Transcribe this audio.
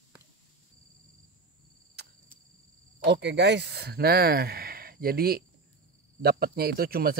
Oke guys, nah jadi dapatnya itu cuma.